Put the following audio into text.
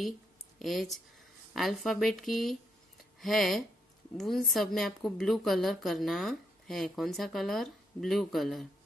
H alphabet की है, उन सब में आपको ब्लू कलर करना है। कौन सा colour? Blue colour.